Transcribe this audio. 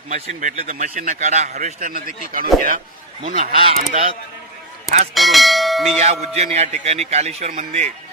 Machine भेटले तर मशीननं काढा, हार्वेस्टरनं देखील काढून घ्या. म्हणून हा अंदाज खास करून मी या उज्जैन या ठिकाणी कालेश्वर मंदिर.